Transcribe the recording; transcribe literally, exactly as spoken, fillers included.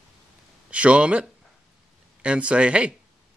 Show them it and say, hey,